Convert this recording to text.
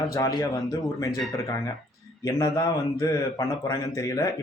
ஜாலியாக வந்து ஊர் மேய்ஞ்சிக்கிட்டு இருக்காங்க. என்ன தான் வந்து பண்ண போகிறாங்கன்னு தெரியல.